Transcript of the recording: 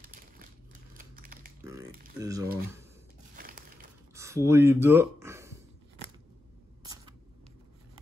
All right, this is all sleeved up.